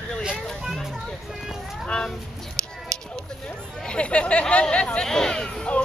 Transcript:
Really a nice gift. Should we open this?